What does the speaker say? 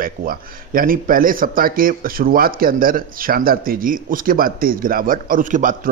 हुआ। यानी पहले सप्ताह के शुरुआत के अंदर शानदार तेजी, उसके बाद तेज गिरावट और उसके बाद।